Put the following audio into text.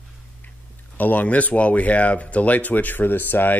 Along this wall, we have the light switch for this side.